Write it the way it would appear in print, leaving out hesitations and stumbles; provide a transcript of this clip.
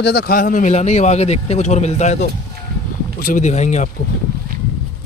ज़्यादा खास हमें मिला नहीं, अब आगे देखते हैं कुछ और मिलता है तो उसे भी दिखाएंगे आपको।